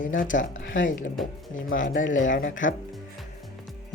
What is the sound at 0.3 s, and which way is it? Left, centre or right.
Speech, left.